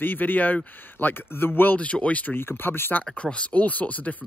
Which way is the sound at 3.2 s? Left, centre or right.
Left.